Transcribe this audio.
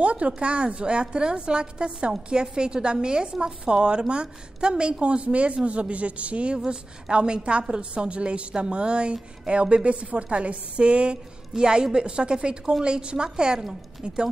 Outro caso é a translactação, que é feito da mesma forma, também com os mesmos objetivos, é aumentar a produção de leite da mãe, o bebê se fortalecer, e aí só que é feito com leite materno. Então